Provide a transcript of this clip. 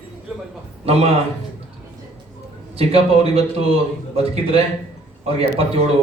ನಮ್ಮ ಚಿಕ್ಕಪ್ಪ ಅವರು ಇವತ್ತು ಬದುಕಿದ್ರೆ ಅವ್ರಿಗೆ 77.